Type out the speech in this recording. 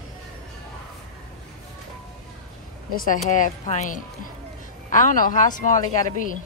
This a half pint. I don't know how small they got to be.